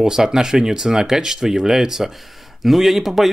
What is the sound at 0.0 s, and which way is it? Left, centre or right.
Speech, centre.